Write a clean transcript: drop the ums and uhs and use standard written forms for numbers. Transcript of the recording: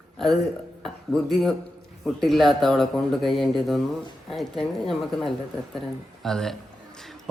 അത് ബുദ്ധി മുട്ടില്ലാത്തവളെ കൊണ്ട് കഴിയേണ്ടതൊന്നും ആയിട്ടെങ്കിൽ നമുക്ക് നല്ലത് അത്ര. അതെ.